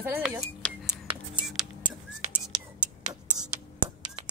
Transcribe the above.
Salen ellos.